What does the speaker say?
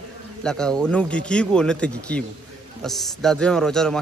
لك ونوجي كيجو ونتجي كيجو بس ده ديما رجال.